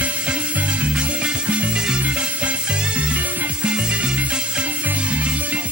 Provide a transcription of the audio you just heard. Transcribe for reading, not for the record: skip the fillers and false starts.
(no speech)